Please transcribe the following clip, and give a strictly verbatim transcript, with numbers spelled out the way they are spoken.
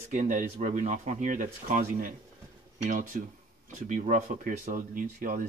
Skin that is rubbing off on here that's causing it, you know, to to be rough up here. So you see all this.